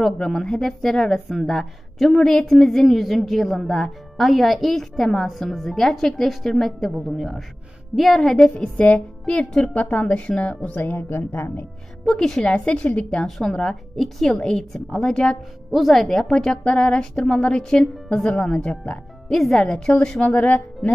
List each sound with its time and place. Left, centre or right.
0.0 s a woman's voice: centre
8.7 s a woman's voice: left
12.1 s a woman's voice: centre
12.4 s a woman's voice: centre
15.7 s a woman's voice: centre
19.3 s a woman's voice: centre; by 20.9 s left